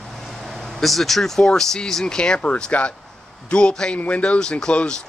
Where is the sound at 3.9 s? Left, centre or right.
Left.